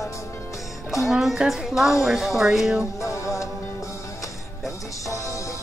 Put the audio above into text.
I'll get flowers for you.